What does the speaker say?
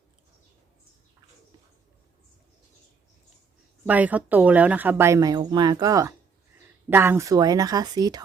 ใบเขาโตแล้วนะคะ ใบใหม่ออกมาก็ ด่างสวยนะคะ สีท